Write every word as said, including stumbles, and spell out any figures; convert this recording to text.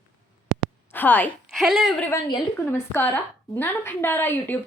Hi, hello everyone, ಎಲ್ರಿಗೂ ನಮಸ್ಕಾರ. ಜ್ಞಾನ ಭಂಡಾರ ಯೂಟ್ಯೂಬ್.